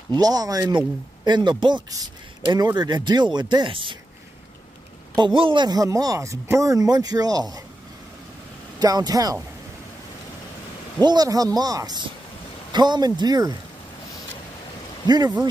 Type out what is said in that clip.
Law in the books in order to deal with this. But we'll let Hamas burn Montreal downtown. We'll let Hamas commandeer University.